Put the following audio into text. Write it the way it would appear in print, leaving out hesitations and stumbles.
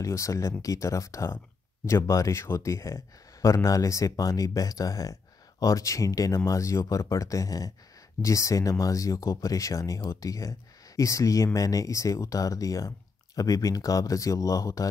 वसल्लम की तरफ था। जब बारिश होती है पर नाले से पानी बहता है और छींटे नमाजियों पर पड़ते हैं, जिससे नमाजियों को परेशानी होती है, इसलिए मैंने इसे उतार दिया। अबी बिन काब रज़ी अल्लाह।